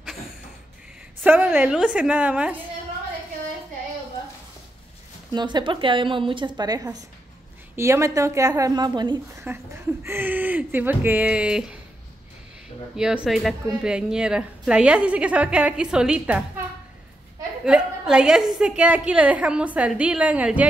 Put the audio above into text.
Solo le luce nada más. No sé por qué habemos muchas parejas. Y yo me tengo que agarrar más bonita. Sí, porque yo soy la cumpleañera. La Yassi dice que se va a quedar aquí solita. La Yassi se queda aquí, le dejamos al Dylan, al Jay.